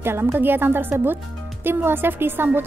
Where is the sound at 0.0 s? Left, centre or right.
Right.